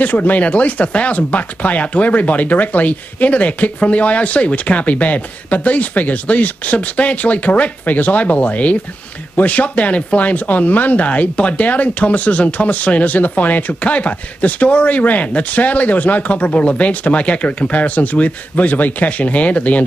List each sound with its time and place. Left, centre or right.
0.0 s speech: left